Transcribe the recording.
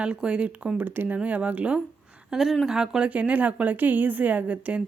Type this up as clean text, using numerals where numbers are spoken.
4-5 ಇಟ್ಕೊಂಡ್ಬಿಡ್ತೀನಿ ನಾನು ಯಾವಾಗಲೂ. ಅಂದರೆ ನನಗೆ ಹಾಕ್ಕೊಳ್ಳೋಕೆ, ಎಣ್ಣೆಲಿ ಹಾಕ್ಕೊಳ್ಳೋಕ್ಕೆ ಈಸಿ ಆಗುತ್ತೆ.